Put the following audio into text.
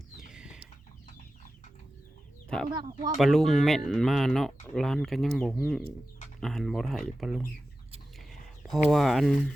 ถ้า เบื้องขวา ปะลุงเม้นมาเนาะ หลานก็ยังบ่ฮู้ อ่านบ่ได้ปะลุง เพราะว่าอัน